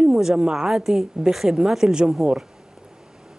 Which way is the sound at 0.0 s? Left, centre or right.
Centre.